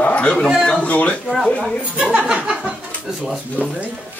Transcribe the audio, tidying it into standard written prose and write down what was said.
No, we don't call it. This is the last meal day.